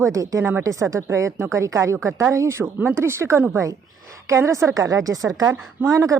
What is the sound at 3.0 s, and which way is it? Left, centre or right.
Speech, right.